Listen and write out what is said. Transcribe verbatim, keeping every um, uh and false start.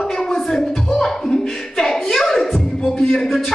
It was important that unity will be in the church.